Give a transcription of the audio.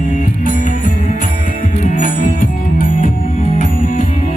(no speech)